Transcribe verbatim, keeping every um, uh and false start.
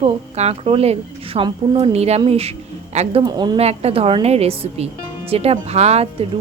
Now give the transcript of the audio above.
কাঁকরোলের সম্পূর্ণ নিরামিষ একদম অন্য একটা ধরনের রেসিপি, যেটা ভাত।